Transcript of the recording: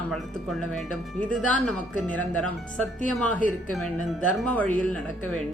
வளர்த்து கொள்ள வேண்டும். இதுதான் நமக்கு நிரந்தரம். சத்தியமாக இருக்க வேண்டும், தர்ம வழியில் நடக்க வேண்டும்.